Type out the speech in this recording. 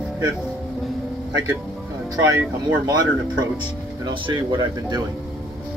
If I could try a more modern approach, and I'll show you what I've been doing.